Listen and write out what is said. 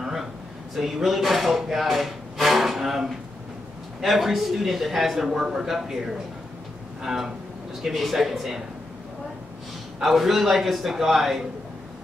Our own. So you really want to help guide every student that has their WordWork up here. Just give me a second, Santa. I would really like us to guide.